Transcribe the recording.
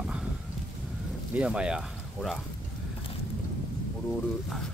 深山や、ほら、おるおる。